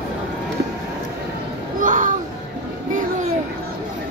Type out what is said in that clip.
Wow!